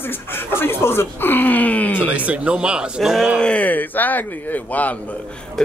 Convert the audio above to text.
I said, you supposed to. So they say no mas. No Yeah, exactly. Yeah, wild, but.